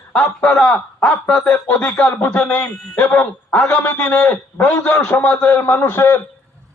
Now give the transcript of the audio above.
আপনারা আপনাদের অধিকার বুঝে নিন এবং আগামী দিনে বহুজন সমাজের মানুষের।